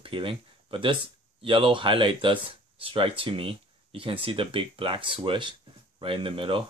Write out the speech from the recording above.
Peeling. But this yellow highlight does strike to me. You can see the big black swoosh right in the middle.